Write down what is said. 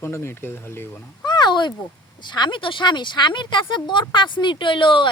15 minute কে হলে হইব না? হ্যাঁ হইব। স্বামী তো স্বামী, স্বামীর কাছে বর 5 মিনিট হইলো।